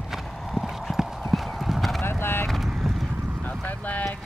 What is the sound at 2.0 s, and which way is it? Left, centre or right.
Clip-clop, left.